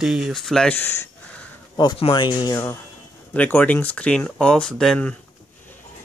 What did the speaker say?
The flash of my recording screen off, then.